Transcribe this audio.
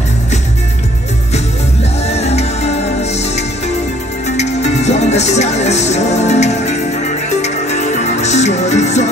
La verás donde sale el sol. Su horizonte.